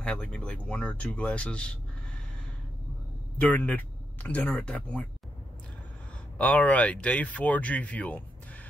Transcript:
I had like maybe like one or two glasses during the dinner at that point. All right, day 4 GFuel.